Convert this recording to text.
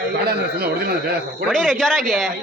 ಬೇಡ ಅಂದ್ರೆ ಸುಮ್ಮನೆ ಹೊಡೆದಿಲ್ಲ ಅಂದ್ರೆ ಬೇಡ ಸರ್. ಹೊಡೀರಿ ಜೋರಾಗಿ.